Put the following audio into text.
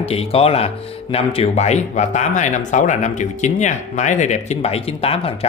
Chỉ có là 5,7 triệu và 8256 là 5,9 triệu nha. Máy thì đẹp 97 98%.